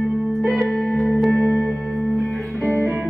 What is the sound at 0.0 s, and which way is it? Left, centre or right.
Music, centre.